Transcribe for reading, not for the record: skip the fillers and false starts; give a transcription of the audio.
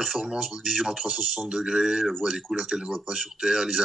Performance, vision à 360 degrés, voit des couleurs qu'elle ne voit pas sur Terre. Lisa.